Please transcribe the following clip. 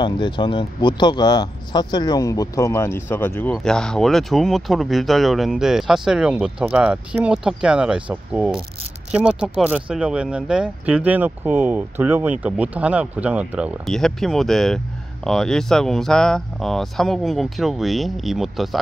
근데 저는 모터가 4셀용 모터만 있어가지고, 야, 원래 좋은 모터로 빌드하려고 했는데 4셀용 모터가 T모터 게 하나가 있었고, T모터 거를 쓰려고 했는데 빌드 해놓고 돌려보니까 모터 하나가 고장났더라고요. 이 해피모델 1404 3500 kV 이 모터.